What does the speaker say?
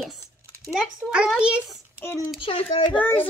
Next one Arceus and Charizard.